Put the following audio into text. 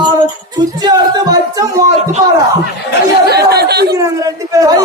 சுச்சி எடுத்து வச்ச மொத்து பாரா. ரெண்டு பேரும்.